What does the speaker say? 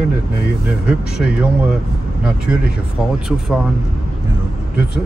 Eine hübsche, junge, natürliche Frau zu fahren. Ja. Das